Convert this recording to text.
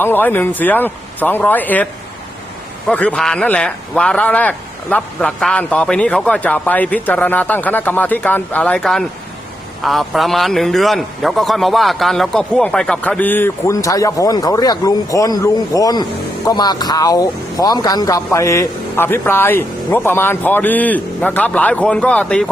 201 เสียง 201 ก็คือผ่านนั่นแหละ วาระแรกรับหลักการต่อไปนี้เขาก็จะไปพิจารณาตั้งคณะกรรมาธิการอะไรกัน ประมาณ1 เดือน เดี๋ยวก็ค่อยมาว่ากัน แล้วก็พ่วงไปกับคดีคุณชัยพลเขาเรียกลุงพลลุงพลก็มาข่าวพร้อมกันกับไป อภิปรายงบประมาณพอดีนะครับ หลายคนก็ตี